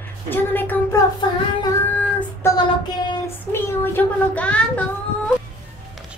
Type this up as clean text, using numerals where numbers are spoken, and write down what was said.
Yo no me compro falas. Todo lo que es mío, yo me lo gano.